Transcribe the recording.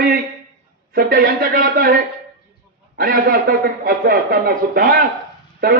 सध्या यांच्या काळात आहे. आणि असं असताना सुद्धा.